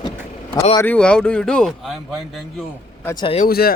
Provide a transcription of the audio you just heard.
How are you? How do you do? I am fine, thank you. અચ્છા, એવું છે.